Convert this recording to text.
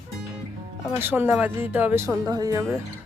আবার সন্ধ্যা বাজিয়ে দিতে হবে, সন্ধ্যা হয়ে যাবে।